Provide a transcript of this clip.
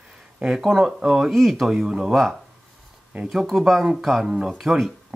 この E というのは、極板間の距離。